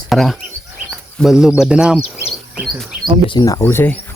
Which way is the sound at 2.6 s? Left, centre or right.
Centre.